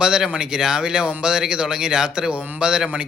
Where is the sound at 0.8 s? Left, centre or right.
Right.